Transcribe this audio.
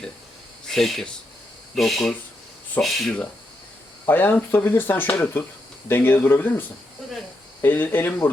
8, 9, son. Güzel. Ayağını tutabilirsen şöyle tut. Dengede durabilir misin? Durarım. Elin burada.